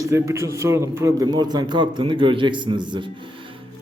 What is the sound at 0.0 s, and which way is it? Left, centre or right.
A man's voice, centre.